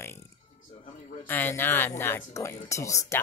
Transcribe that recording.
And I'm not going to stop.